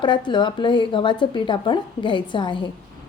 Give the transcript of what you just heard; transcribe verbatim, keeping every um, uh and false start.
वापरातलं आपलं हे गव्हाचं पीठ आपण घ्यायचं आहे.